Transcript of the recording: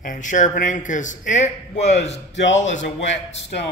and sharpening, because it was dull as a whet stone.